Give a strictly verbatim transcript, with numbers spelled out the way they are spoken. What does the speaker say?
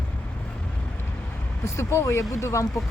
Поступово я буду вам показувати.